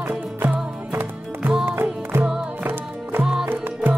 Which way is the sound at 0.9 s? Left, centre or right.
Right.